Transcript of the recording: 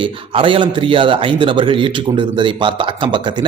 அடையாளம் தெரியாத 5 நபர்கள் ஏற்றிக் கொண்டிருந்ததை பார்த்த அக்கம் பக்கத்தினர்.